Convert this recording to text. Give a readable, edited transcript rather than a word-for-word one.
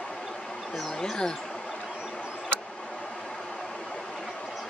Hell yeah.